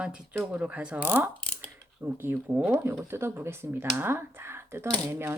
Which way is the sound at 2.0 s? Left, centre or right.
Right.